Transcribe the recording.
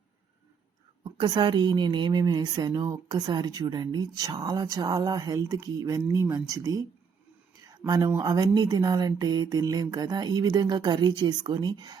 ఒక్కసారి నేను ఏమేమి వేసానో ఒక్కసారి చూడండి. చాలా చాలా హెల్త్కి ఇవన్నీ మంచిది. మనం అవన్నీ తినాలంటే తినలేం కదా. ఈ విధంగా కర్రీ చేసుకొని.